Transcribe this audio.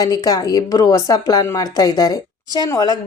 ಅನಿಕಾ ಇಬ್ಬರು ಹೊಸ ಪ್ಲಾನ್ ಮಾಡ್ತಾ ಇದ್ದಾರೆ. ಕಿಶನ್ ಒಳಗೆ.